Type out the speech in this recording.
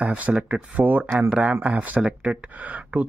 I have selected 4, and RAM I have selected 2000.